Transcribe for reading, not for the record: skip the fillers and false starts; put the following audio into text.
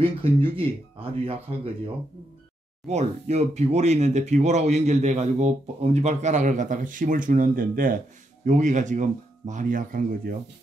주변 근육이 아주 약한 거죠. 비골, 이 비골이 있는데 비골하고 연결돼 가지고 엄지발가락을 갖다가 힘을 주는 데인데 여기가 지금 많이 약한 거죠.